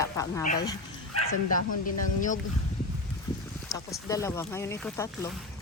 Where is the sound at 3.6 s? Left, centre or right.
Centre.